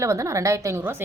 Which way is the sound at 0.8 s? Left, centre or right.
Right.